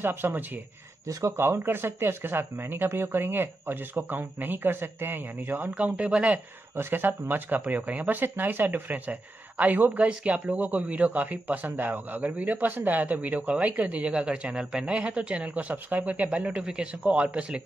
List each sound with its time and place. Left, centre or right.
0.0 s speech: right
5.8 s speech: centre
6.8 s speech: right